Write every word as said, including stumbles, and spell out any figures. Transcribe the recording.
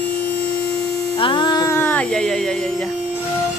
Ah, ya, ya, ya, ya, ya.